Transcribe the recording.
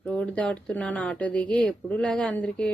Road దాటుతున్నాను auto దిగి. ఎప్పుడులాగా అందరికీ.